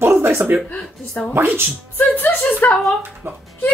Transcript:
Porównaj sobie. Co się stało? Magiczny. Co się stało? No.